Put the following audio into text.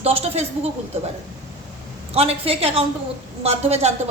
10টা ফেসবুকও খুলতে পারে, অনেক ফেক অ্যাকাউন্ট মাধ্যমে জানতে।